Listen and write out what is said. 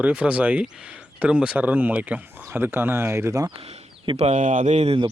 Refresh ஆகி திரும்ப சர்ருன்னு முளைக்கும். அதுக்கான இதுதான். இப்போ அதே இது இந்த.